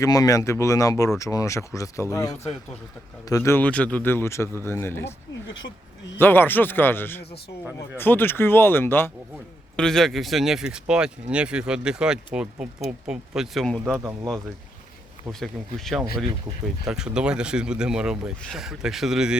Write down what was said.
Моменти були наоборот, що воно ще хуже стало їхати. Да, оце я теж так кажу. Туди лучше, туди лучше, туди не лізь. Ну, якщо Завгар, що скажеш? Не засовувати. Фоточку і валим, да? Друзяки, все, нефіг спать, нефіг віддихати, по цьому, да, там лазить по всяким кущам, горілку пить. Так що давайте щось будемо робити. Так що, друзі,